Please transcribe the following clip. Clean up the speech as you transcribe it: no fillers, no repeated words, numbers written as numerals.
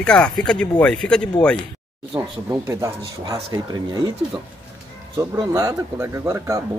Fica de boa aí, fica de boa aí. Tiozão, sobrou um pedaço de churrasco aí pra mim aí, tiozão? Sobrou nada, colega, agora acabou.